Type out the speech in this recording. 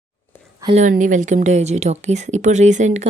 Hello అండి, welcome to AG talkies. ఇప్పుడు రీసెంట్గా